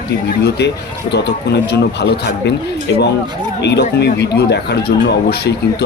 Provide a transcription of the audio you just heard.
ভিডিওতে। তো ততক্ষণের জন্য ভালো থাকবেন এবং এই রকমই ভিডিও দেখার জন্য অবশ্যই কিন্তু।